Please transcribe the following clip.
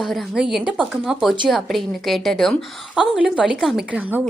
வராங்க. எந்த பக்கமா போச்சு அப்படின்னு கேட்டதும் அவங்களும் வழி காமிக்கிறாங்க.